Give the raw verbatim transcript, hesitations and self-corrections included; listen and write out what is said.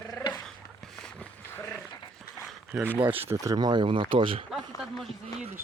Як бачите, тримає вона теж. Нахи тут може заїдеш.